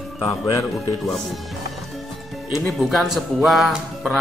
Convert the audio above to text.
Taffware UD20. Ini bukan sebuah